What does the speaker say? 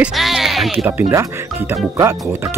Sekarang kita pindah, kita buka kotak.